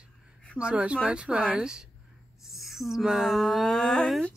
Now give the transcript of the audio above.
Smudge, smudge, smudge. Smudge.